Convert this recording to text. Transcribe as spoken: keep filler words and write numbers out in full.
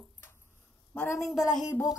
Maraming balahibo.